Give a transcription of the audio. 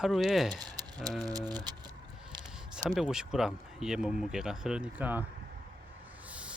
하루에 350g 얘 몸무게가, 그러니까.